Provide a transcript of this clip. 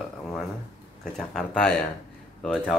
Mana? Ke Jakarta ya, ke Jawa.